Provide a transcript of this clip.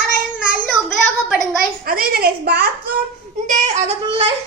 നല്ല ഉപയോഗപ്പെടും ഗൈസ്. അത് തന്നെ ഗൈസ്, ബാത്റൂമിന്റെ അകത്തുള്ള.